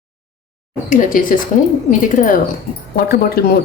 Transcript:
ఇలా చేసేసుకుని మీ దగ్గర వాటర్ బాటిల్.